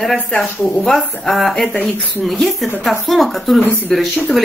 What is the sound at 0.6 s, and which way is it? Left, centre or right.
Speech, left.